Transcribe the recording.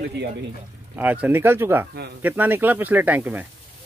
किया अभी। अच्छा, निकल चुका? हाँ। कितना निकला पिछले टैंक में?